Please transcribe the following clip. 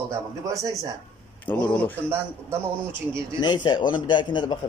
Oldu ama bir görsen sen. Onu Olur, olur. unuttum ben ama onun için girdim. Neyse onu bir dahakine de bakarız.